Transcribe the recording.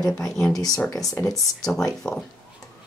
By Andy Serkis, and it's delightful.